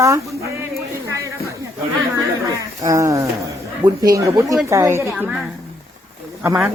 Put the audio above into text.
บุญเพ็งกับวุฒิไกรที่มา เอามา